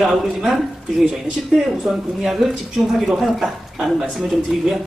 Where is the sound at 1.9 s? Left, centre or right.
Centre.